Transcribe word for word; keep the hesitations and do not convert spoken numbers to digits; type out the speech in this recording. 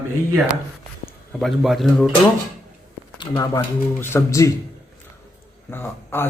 બેસી ગયા. આ બાજુ બાજરીનો રોટલો અને આ બાજુ સબ્જી અને આ.